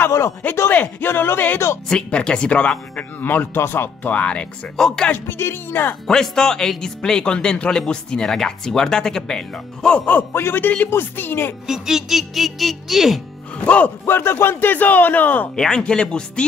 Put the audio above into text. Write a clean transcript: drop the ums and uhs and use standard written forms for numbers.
Cavolo, e dov'è? Io non lo vedo! Sì, perché si trova molto sotto, Arex. Oh, caspiterina! Questo è il display con dentro le bustine, ragazzi, guardate che bello! Oh, voglio vedere le bustine! Oh, guarda quante sono! E anche le bustine.